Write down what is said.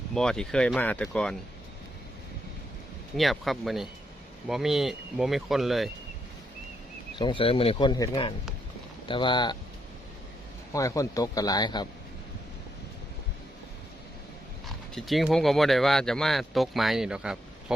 บ่อที่เคยมาแต่ก่อน เงียบครับมื้อนี้บ่มีคนเลย สงสัยมื้อนี้คนเฮ็ดงาน แต่ว่าฮอยคนตกก็หลายครับ ที่จริงผมก็บ่ได้ว่าจะมาตกหมายนี่ดอกครับ